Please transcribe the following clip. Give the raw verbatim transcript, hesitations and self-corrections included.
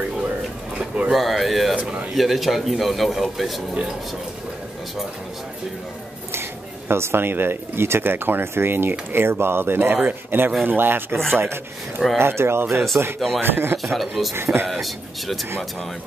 You were on the court. Right, yeah. Yeah, they tried, you know, no help basically. Yeah. So that's why I kind of figured out. That was funny that you took that corner three and you airballed, and every and everyone laughed because like right. after all this, like on my hands, I shot a little too fast. Should have took my time.